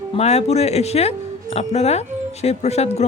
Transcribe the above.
মায়াপুরে এসে আপনারা সেই প্রসাদ গ্রহণ।